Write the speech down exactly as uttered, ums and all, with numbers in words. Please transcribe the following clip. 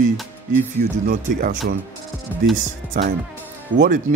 If you do not take action this time. What it means.